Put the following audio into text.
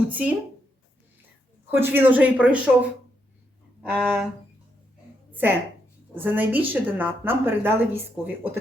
Хоч він уже і пройшов. Це за найбільший донат нам передали військові.